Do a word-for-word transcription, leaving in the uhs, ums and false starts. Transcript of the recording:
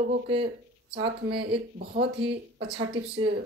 लोगों के साथ में एक बहुत ही अच्छा टिप्स।